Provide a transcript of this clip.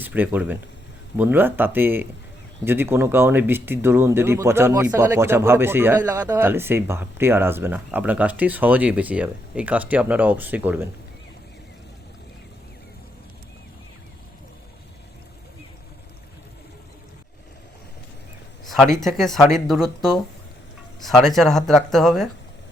Spray করবেন বন্ধুরা। তাতে যদি কোনো কারণে বৃষ্টির দরুন যদি পচানি বা পচা ভাব এসে যায়, তাহলে সেই ভাবটি আর আসবে না, আপনার গাছটি সহজেই বেঁচে যাবে। এই কাজটি আপনারা অবশ্যই করবেন। সারি থেকে সারির দূরত্ব 4.5 হাত রাখতে হবে।